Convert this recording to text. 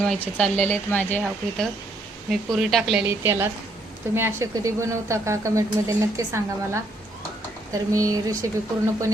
बनवायचे चाललेले आहेत माझे. हा इथं मी पुरी टाकलेली तेलात. तुम्ही असे कधी बनवता का? कमेंटमध्ये नक्की सांगा मला. तर मी रेसिपी पूर्णपणे.